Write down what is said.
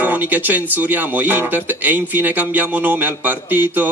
Foniche, censuriamo internet e infine cambiamo nome al partito.